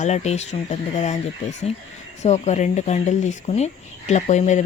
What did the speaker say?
Taste ఉంటుంది కదా అని చెప్పేసి. సో ఒక 2 కండలు తీసుకుని ఇట్లా పొయ్యి మీద.